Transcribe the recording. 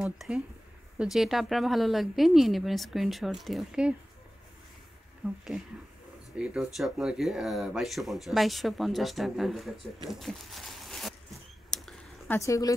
মধ্যে। তো যেটা আপনার ভালো লাগবে নিয়ে নেবেন স্ক্রিনশট দিয়ে। ওকে ওকে, এটা হচ্ছে আপনাকে 2250। 2250 টাকা। ওকে, আচ্ছা, এগুলো।